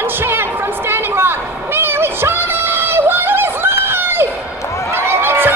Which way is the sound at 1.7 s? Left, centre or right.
Right.